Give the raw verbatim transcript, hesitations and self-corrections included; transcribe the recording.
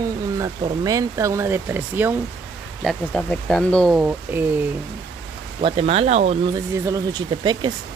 Una tormenta, una depresión, la que está afectando eh, Guatemala, o no sé si es solo Suchitepéquez.